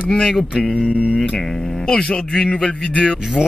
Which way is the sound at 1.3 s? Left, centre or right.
Centre.